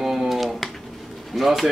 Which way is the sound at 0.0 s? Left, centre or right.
Centre.